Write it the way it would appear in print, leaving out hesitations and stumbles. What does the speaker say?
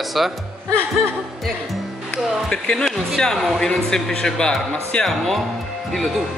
Adesso, eh? Perché noi non siamo in un semplice bar, ma siamo, dillo tu.